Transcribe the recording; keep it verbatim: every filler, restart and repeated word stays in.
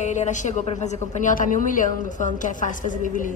A Helena chegou pra fazer companhia, ela tá me humilhando, falando que é fácil fazer babyliss.